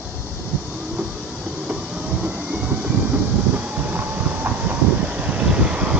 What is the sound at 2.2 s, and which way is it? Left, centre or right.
Train, right.